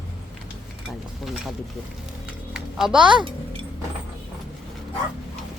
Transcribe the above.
Kala ko nakadikit. Aba!